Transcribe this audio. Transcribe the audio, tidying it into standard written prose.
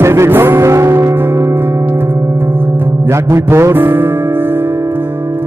Nie wygląda jak mój portret.